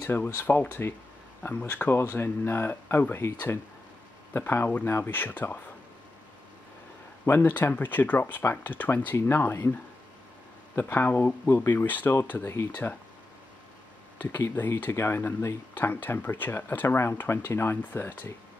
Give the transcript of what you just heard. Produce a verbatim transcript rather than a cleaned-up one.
Was faulty and was causing uh, overheating, the power would now be shut off. When the temperature drops back to twenty-nine, the power will be restored to the heater to keep the heater going and the tank temperature at around twenty-nine thirty.